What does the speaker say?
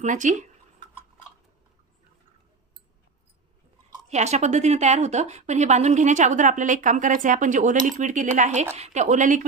हे अशा पद्धतीने तयार होतं. पण हे बांधून घेण्याच्या अगोदर आपल्याला एक काम करायचं आहे. आपण जे ओलं लिक्विड केलेलं आहे त्या ओल्या लिक्विड.